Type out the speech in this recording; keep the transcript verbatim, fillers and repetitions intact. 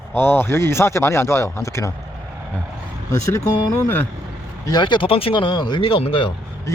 어, 여기 이상하게 많이 안 좋아요. 안 좋기는. 예. 실리콘은 예, 이 얇게 덧방친 거는 의미가 없는 거예요.